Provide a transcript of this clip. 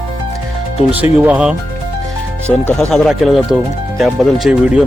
तुलसी विवाह सण कसा साजरा केला जातो त्याबद्दलचे व्हिडिओ.